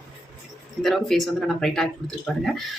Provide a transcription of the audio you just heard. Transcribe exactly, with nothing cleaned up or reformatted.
இந்த அளவுக்கு ஃபேஸ் வந்து நல்லா பிரைட்டாகி கொடுத்துருப்பாருங்க.